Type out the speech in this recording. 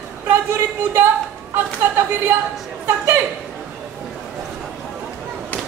Prajurit Muda Angkata Wirya Sakti.